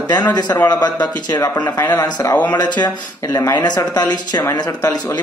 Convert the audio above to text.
બધાનો જે સરવાળા બાદબાકી છે, આપણને ફાઇનલ આન્સર આવો મળે છે. એટલે -48 છે, -48 ઓલી.